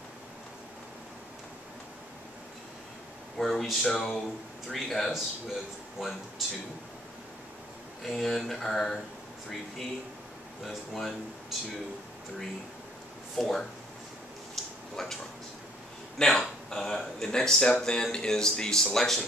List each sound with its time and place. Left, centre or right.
3.3 s speech: centre
8.0 s speech: centre
10.6 s speech: centre
13.4 s speech: centre
14.5 s a sound: centre
16.3 s speech: centre